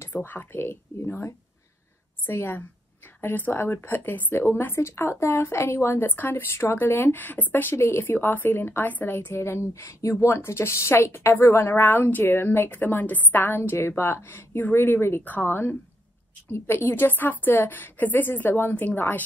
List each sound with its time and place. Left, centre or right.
0.1 s a woman's voice: left